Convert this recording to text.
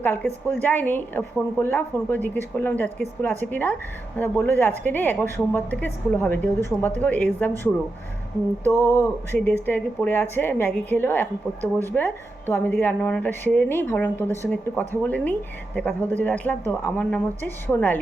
কালকে স্কুল যায়নি, ফোন করলাম, ফোন করে জিজ্ঞেস করলাম যে আজকে স্কুল আছে কি না। বললো যে আজকে নেই, একবার সোমবার থেকে স্কুল হবে, যেহেতু সোমবার থেকে ওর এক্সাম শুরু। তো সেই ড্রেসটা আর কি পরে আছে, ম্যাগি খেলো, এখন পড়তে বসবে। তো আমি এদিকে রান্নাবান্নাটা সেরে নিই, ভাবলাম তোমাদের সঙ্গে একটু কথা বলে নিই, তাই কথা বলতে চলে আসলাম। তো আমার নাম হচ্ছে সোনালি।